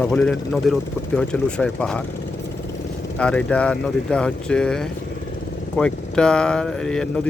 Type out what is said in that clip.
কর্ণফুলী নদীর উৎপত্তি হচ্ছে লুসাই পাহাড়। আর এটা নদীটা হচ্ছে কয়েকটা নদী।